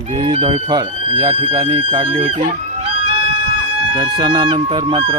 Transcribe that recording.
देवी दहिफळ या ठिकाणी काढली होती. दर्शनानंतर मात्र.